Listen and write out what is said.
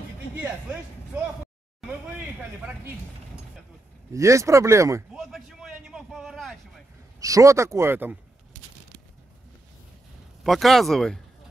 Ты где, слышь? Все, мы выехали практически. Есть проблемы? Вот почему я не мог поворачивать. Что такое там? Показывай.